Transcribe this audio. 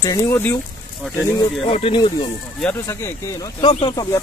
ট্ৰেইনিঙো দিওঁ। ট্ৰেইনিঙো দিয়ে ন? ট্ৰেইনিঙো দিওঁ আমি। ইয়াতো চাগে একেই ন? চব ইয়াত।